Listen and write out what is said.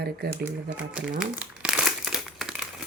இருக்குது அப்படிங்கிறத பார்த்துடலாம்.